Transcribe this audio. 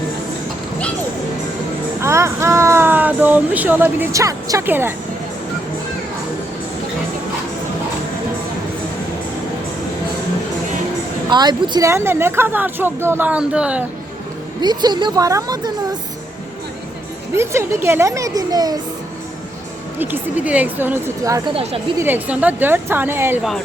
Aa, dolmuş olabilir. Çak çak Eren. Ay bu tren de ne kadar çok dolandı. Bir türlü varamadınız. Bir türlü gelemediniz. İkisi bir direksiyonu tutuyor arkadaşlar. Bir direksiyonda dört tane el var.